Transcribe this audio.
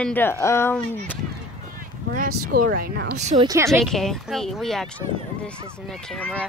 And we're at school right now, so we can't JK, we actually, this isn't a camera.